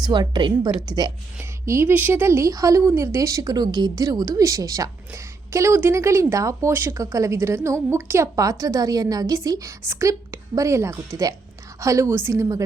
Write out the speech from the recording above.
Trend ಬರುತ್ತಿದೆ. ಈ ವಿಷಯದಲ್ಲಿ ಹಲವು ನಿರ್ದೇಶಕರು ಗೆದ್ದಿರುವುದು ವಿಶೇಷ. ಕೆಲವು ದಿನಗಳಿಂದ ಪೋಷಕ ಕಲಾವಿದರನ್ನು ಮುಖ್ಯ ಪಾತ್ರಧಾರಿಯನ್ನಾಗಿಸಿ ಸ್ಕ್ರಿಪ್ಟ್ ಬರೆಯಲಾಗುತ್ತಿದೆ. ಹಲವು ಸಿನಿಮಾಗಳ.